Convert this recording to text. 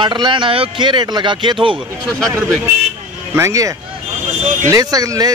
टमाटर लैन आए ओ, केह् रेट लग्गा, केह् थ्होग? 160 रपेऽ। मैंह्गे ऐ?